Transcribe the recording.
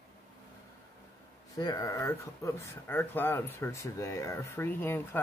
So our clouds for today, our freehand clouds.